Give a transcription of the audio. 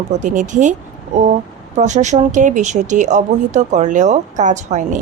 প্রতিনিধি ও প্রশাসনকে বিষয়টি অবহিত করলেও কাজ হয়নি।